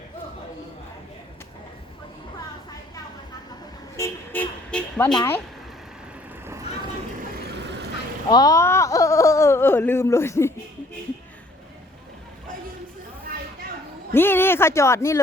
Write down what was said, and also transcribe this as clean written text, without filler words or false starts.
วันไหน อ๋อ เออ เออ ลืมเลย นี่ นี่เขาจอดนี่เลย